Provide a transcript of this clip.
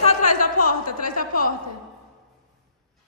Tá atrás da porta, atrás da porta.